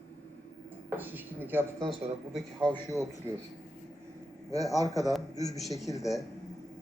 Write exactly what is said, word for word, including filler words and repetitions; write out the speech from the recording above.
Şişkinlik yaptıktan sonra buradaki havşuya oturuyor. Ve arkadan düz bir şekilde.